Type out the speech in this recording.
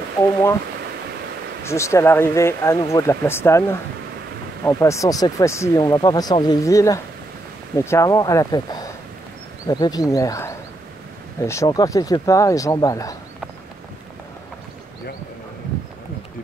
Au moins jusqu'à l'arrivée à nouveau de la Plastane, en passant cette fois-ci, on va pas passer en vieille ville, mais carrément à la Pépinière. Et je suis encore quelque part et j'emballe.